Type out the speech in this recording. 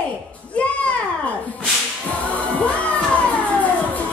Yeah! Wow!